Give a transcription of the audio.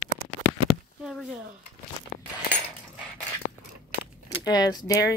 There we go. As Darius.